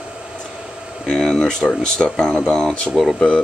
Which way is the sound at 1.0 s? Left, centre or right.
Centre.